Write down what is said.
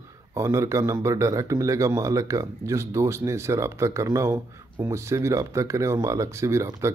Honour का number direct मिलेगा मालिक का। जिस दोस्त ने इससे राब्ता करना हो वो मुझसे भी राब्ता करें और मालिक से भी राब्ता।